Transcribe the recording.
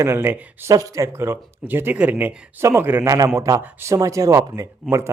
ચેનલને સબસ્ક્રાઈબ કરો, જેથી કરીને સમગ્ર નાના મોટા સમાચારો આપને મળતા.